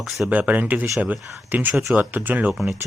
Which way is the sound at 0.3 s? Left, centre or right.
Right.